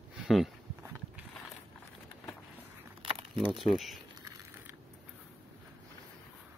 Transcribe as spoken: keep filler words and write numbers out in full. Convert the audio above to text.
Hm. No cóż.